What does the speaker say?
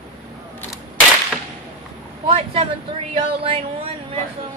White 730 lane 1, missile.